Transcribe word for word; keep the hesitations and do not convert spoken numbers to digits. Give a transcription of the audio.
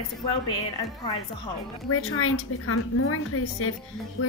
Of well-being and pride as a whole. We're trying to become more inclusive. We're